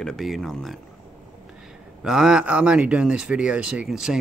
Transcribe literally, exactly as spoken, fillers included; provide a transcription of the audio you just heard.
Gonna be in on that. But I'm only doing this video so you can see.